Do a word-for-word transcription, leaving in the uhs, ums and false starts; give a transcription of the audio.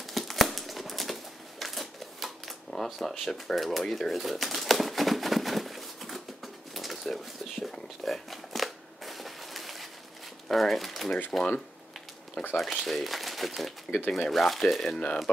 Well, that's not shipped very well either, is it? What is it with the shipping today? Alright, and there's one. Looks actually good thing, good thing they wrapped it in uh,